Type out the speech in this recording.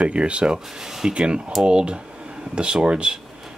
Figure, so he can hold the swords.